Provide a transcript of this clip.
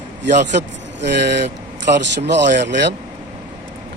Yakıt karışımını ayarlayan.